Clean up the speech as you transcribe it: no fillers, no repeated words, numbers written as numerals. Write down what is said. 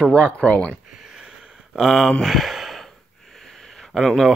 For rock crawling. I don't know